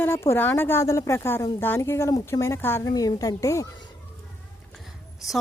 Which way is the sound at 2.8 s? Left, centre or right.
Left.